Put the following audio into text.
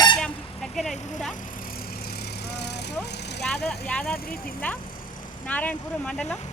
Camp దగ్గర ఇది కూడా. సో యాదాద్రి జిల్లా నారాయణపురం మండలం.